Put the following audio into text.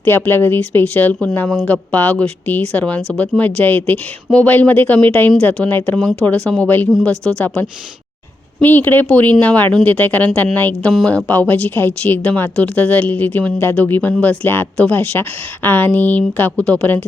ते आपल्या घरी स्पेशल. पुन्हा मग गप्पा गोष्टी, सर्वांसोबत मज्जा येते. मोबाईलमध्ये कमी टाईम जातो, नाहीतर मग थोडंसं मोबाईल घेऊन बसतोच आपण. मी इकडे पोरींना वाढून देत आहे, कारण त्यांना एकदम पावभाजी खायची एकदम आतुरता झालेली होती, म्हणून त्या दोघी पण बसल्या, आत्तो भाषा आणि काकू तोपर्यंत.